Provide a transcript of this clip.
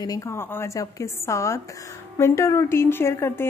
मैंने कहा आज आपके साथ winter routine share करते हैं।